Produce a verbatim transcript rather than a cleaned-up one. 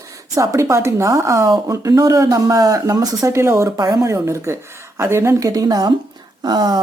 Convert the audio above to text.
So அப்படி பார்த்தீங்கன்னா ஆஹ் உ- இன்னொரு நம்ம நம்ம சொசைட்டியில் ஒரு பழமொழி ஒன்று இருக்குது. அது என்னன்னு கேட்டிங்கன்னா.